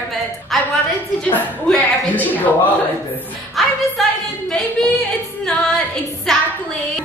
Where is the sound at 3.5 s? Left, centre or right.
Centre.